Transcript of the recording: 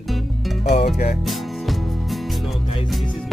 Oh, okay. Yeah, so hello guys, this is.